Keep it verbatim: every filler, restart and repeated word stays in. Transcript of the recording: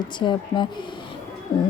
হচ্ছে আপনার।